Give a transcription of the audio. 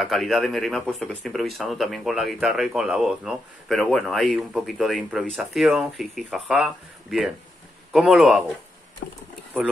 Calidad de mi rima, puesto que estoy improvisando también con la guitarra y con la voz, ¿no? Pero bueno, hay un poquito de improvisación, jiji, jaja, bien. ¿Cómo lo hago? Pues lo